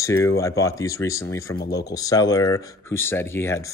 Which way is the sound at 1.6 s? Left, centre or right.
Left.